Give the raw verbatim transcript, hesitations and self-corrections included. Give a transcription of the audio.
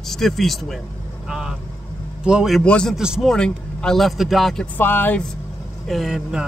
Stiff east wind. Um, blow. It wasn't this morning. I left the dock at five and uh,